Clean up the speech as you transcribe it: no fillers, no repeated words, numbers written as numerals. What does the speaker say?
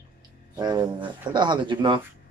الحذاء هذا جبناه.